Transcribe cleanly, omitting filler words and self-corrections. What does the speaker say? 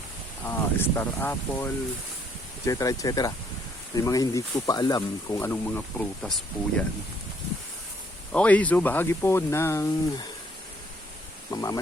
Star apple, etc. etc. May mga hindi ko pa alam kung anong mga prutas po yan. Okay, so bahagi po ng.